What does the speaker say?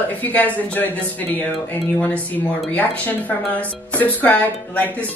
If you guys enjoyed this video and you want to see more reaction from us, subscribe, like this.